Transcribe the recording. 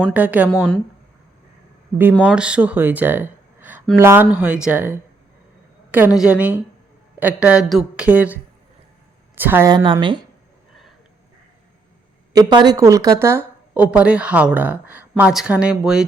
মনটা কেমন বিমর্ষ হয়ে যায়, ম্লান হয়ে যায়, কেন জানি একটা দুঃখের ছায়া নামে। এপারে কলকাতা, ওপারে হাওড়া, মাঝখানে বয়ে।